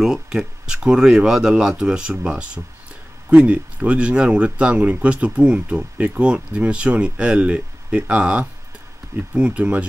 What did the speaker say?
Che scorreva dall'alto verso il basso. Quindi voglio disegnare un rettangolo in questo punto e con dimensioni L e A, il punto.